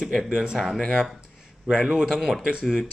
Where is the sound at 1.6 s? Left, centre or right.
Centre.